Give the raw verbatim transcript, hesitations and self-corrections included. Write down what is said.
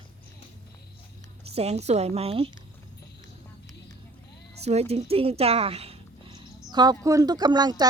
แสงสวยไหม สวยจริง ๆ จ้า ขอบคุณทุกกำลังใจ